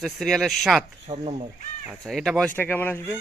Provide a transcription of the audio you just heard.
সিরিয়ালের 7। 7 নম্বর। আচ্ছা, এটা বয়সটা কেমন আসবে?